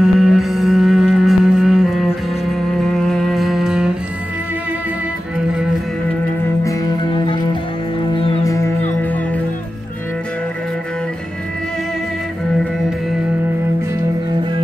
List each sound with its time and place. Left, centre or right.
0.0 s music: centre
6.6 s music: centre